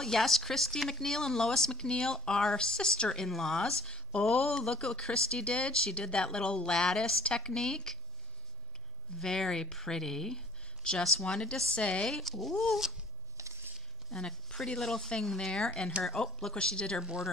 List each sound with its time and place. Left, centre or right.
0.0 s speech: centre
9.2 s speech: centre
13.4 s a sound: right
14.1 s speech: centre